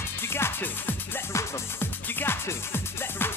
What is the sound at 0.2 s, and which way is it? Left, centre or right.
Music, left.